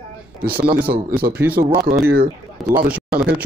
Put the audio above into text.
It's a piece of rock right here. The lava is trying to penetrate.